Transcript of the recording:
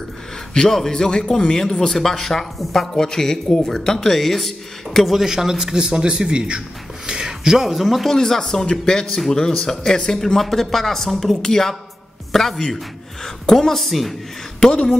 Jovens, eu recomendo você baixar o pacote Recover, tanto é esse que eu vou deixar na descrição desse vídeo. Jovens, uma atualização de patch de segurança é sempre uma preparação para o que há para vir. Como assim? Todo mundo